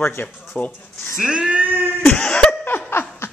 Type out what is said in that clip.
Work, you fool. See?